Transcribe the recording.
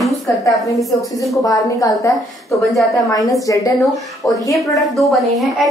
Use करता है, अपने में से ऑक्सीजन को बाहर निकालता है, तो बन जाता है माइनस ZnO। और ये प्रोडक्ट दो बने हैं।